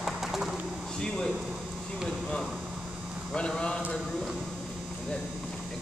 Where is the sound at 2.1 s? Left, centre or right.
Centre.